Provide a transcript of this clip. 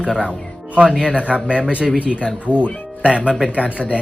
กับเรา ข้อนี้นะครับแม้ไม่ใช่วิธีการพูด แต่มันเป็นการแสดง